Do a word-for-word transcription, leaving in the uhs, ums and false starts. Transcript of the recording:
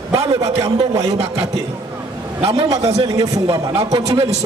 Balobaka ya mbongo ayebaka te. Na mo magasin elingi efungwama na continue.